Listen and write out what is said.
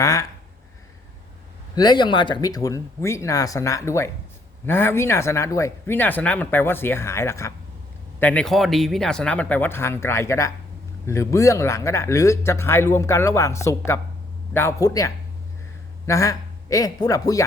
นะ และยังมาจากมิถุนวินาศนะด้วย นะวินาศนะด้วย วินาศนะมันแปลว่าเสียหายล่ะครับ แต่ในข้อดีวินาศนะมันแปลว่าทางไกลก็ได้ หรือเบื้องหลังก็ได้ หรือจะทายรวมกันระหว่างศุกร์กับดาวพุธเนี่ย นะฮะเอ๊ะผู้หลักผู้ใหญ่